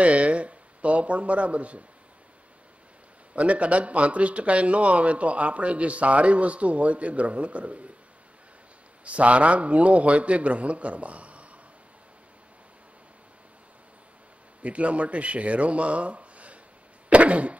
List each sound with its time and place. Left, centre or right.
0.0 s speech: right
3.3 s a man's voice: right
9.0 s a man's voice: right
14.6 s a man's voice: right